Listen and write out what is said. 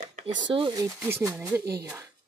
यसो यही पिस्ने भनेको यही हो।